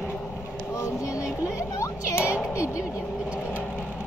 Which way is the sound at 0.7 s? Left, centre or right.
Left.